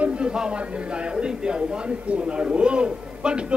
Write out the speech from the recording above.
సామాన్యంగా ఎవడైతే అవమానిస్తూ ఉన్నాడో.